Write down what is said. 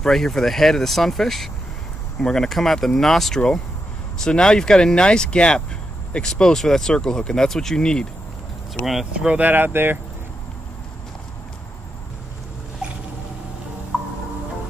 Right here for the head of the sunfish. And we're gonna come out the nostril. So now you've got a nice gap exposed for that circle hook, and that's what you need. So we're gonna throw that out there.